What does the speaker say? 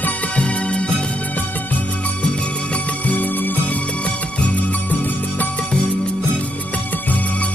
(no speech)